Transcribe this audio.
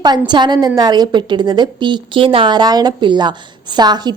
Panchanan എന്നറിയപ്പെട്ടിരുന്നത് PK Narayana Pillai.